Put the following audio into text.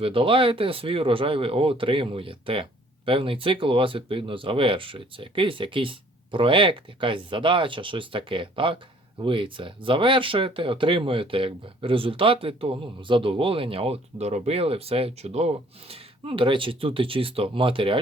Ви долаєте, свій урожай ви отримуєте. Певний цикл у вас, відповідно, завершується. Якийсь проект, якась задача, щось таке, так? Ви це завершуєте, отримуєте якби результат від того, ну, задоволення, от, доробили, все чудово. Ну, до речі, тут і чисто матеріальне.